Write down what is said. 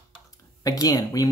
Again, we